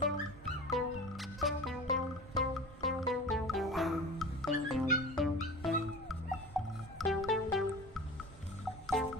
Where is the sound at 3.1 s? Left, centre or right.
Centre.